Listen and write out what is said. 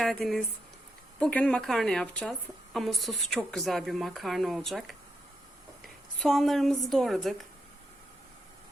Geldiniz. Bugün makarna yapacağız ama sosu çok güzel bir makarna olacak. Soğanlarımızı doğradık.